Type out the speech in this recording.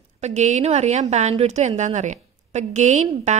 അപ്പോൾ ഗെയിനും അറിയാം, ബാൻഡ് വിഡ്ത്തും എന്താണെന്നറിയാം. അപ്പോൾ ഗെയിൻ.